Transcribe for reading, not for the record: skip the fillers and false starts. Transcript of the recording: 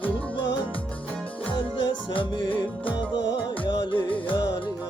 Kurban, gel desem imdada yali yali.